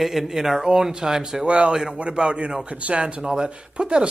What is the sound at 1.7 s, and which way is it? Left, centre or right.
A man's voice, centre.